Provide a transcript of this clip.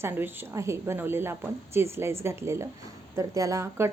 Sandwich आहे बनवलेलं आपण, चीज स्लाईस घातलेलं, तर त्याला कट.